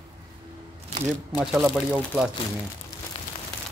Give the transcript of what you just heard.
ये माशाल्लाह बड़ी आउट क्लास चीज़ें हैं।